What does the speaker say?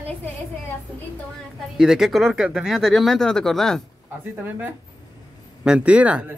Ese azulito van a estar bien. ¿Y de qué color que tenía anteriormente, no te acordás? Así también ve. Mentira.